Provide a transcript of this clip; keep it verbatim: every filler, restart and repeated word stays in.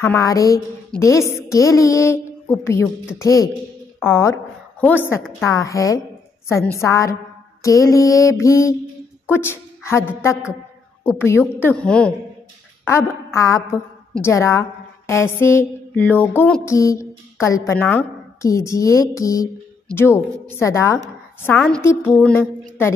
हमारे देश के लिए उपयुक्त थे और हो सकता है संसार के लिए भी कुछ हद तक उपयुक्त हों। अब आप ज़रा ऐसे लोगों की कल्पना कीजिए कि जो सदा शांतिपूर्ण।